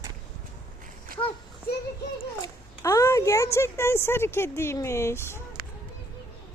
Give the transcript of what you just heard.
Ha, sarı kedi. Aa, gerçekten sarı kediymiş.